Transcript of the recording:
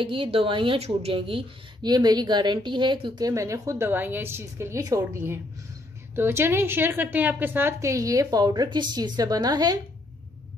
दवाइयाँ छूट जाएंगी, ये मेरी गारंटी है, क्योंकि मैंने खुद दवाइयाँ इस चीज़ के लिए छोड़ दी हैं। तो चलिए शेयर करते हैं आपके साथ कि ये पाउडर किस चीज़ से बना है।